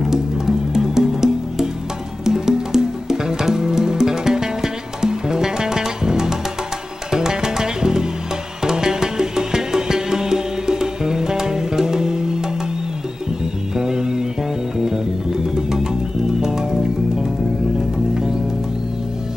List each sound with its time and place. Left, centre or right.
0.0 s music: centre
13.7 s music: centre
15.5 s music: right